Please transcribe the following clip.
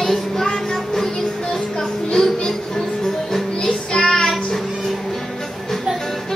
Изба на курьих ножках любит русскую плясать.